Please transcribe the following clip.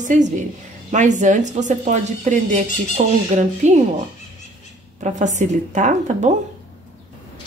Vocês verem. Mas antes, você pode prender aqui com um grampinho, ó, pra facilitar, tá bom?